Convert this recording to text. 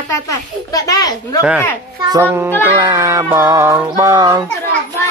តែដែរ សង្ក្លាបងបង។